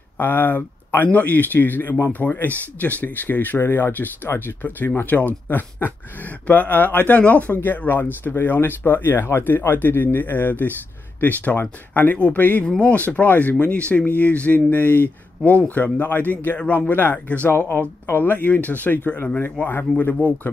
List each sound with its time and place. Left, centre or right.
0.2 s speech: left
12.6 s speech: centre
17.5 s speech: left